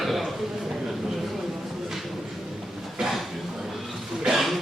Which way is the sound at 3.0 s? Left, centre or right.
Centre.